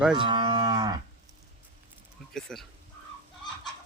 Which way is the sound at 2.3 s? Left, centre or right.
Centre.